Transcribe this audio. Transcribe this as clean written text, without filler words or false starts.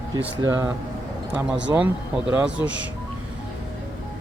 Після Amazon одразу ж.